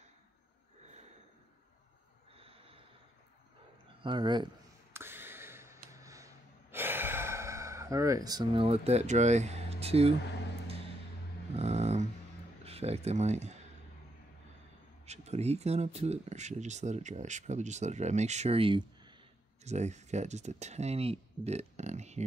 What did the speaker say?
All right. All right, so I'm gonna let that dry too. In fact, I might, should I put a heat gun up to it, or should I just let it dry? I should probably just let it dry. Make sure you, because I got just a tiny bit on here.